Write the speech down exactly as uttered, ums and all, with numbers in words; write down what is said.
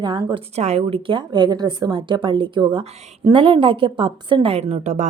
ഞാൻ കുറച്ച് ചായ കുടിക്കുക, വേഗം ഡ്രസ്സ് മാറ്റുക, പള്ളിക്ക് പോവുക. ഇന്നലെ ഉണ്ടാക്കിയ പപ്സ് ഉണ്ടായിരുന്നു കേട്ടോ.